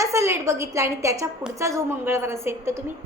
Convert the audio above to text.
late बघितला आणि त्याच्या पुढचा जो मंगळवार असेल तर तुम्ही